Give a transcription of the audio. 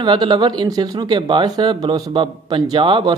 Weather lover, इन सिलसिलों के बायस पंजाब और।